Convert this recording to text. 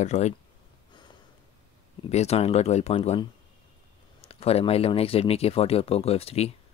Droid based on Android 12.1 for Mi 11X, Redmi K40 or Poco F3.